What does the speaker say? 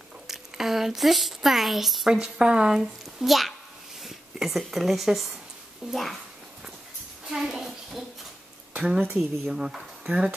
French fries. French fries. Yeah. Is it delicious? Yeah. Turn the TV on. Gotta